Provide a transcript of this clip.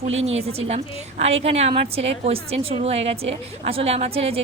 ফুলই নিয়ে এসেছিলাম। আর এখানে আমার ছেলের কোয়েশ্চেন শুরু হয়ে গেছে। আসলে আমার ছেলে যে